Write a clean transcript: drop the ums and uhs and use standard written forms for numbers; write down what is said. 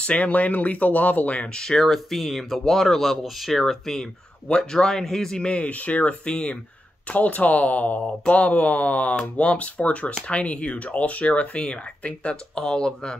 Sandland and Lethal Lava Land share a theme. The water levels share a theme. Wet, Dry, and Hazy Maze share a theme. Tall Tall, Bob-omb, Whomp's Fortress, Tiny Huge all share a theme. I think that's all of them.